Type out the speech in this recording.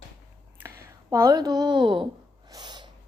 마을도.